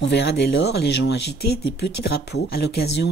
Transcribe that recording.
On verra dès lors les gens agiter des petits drapeaux à l'occasion.